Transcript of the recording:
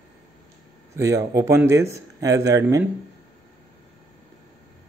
So yeah, open this as admin.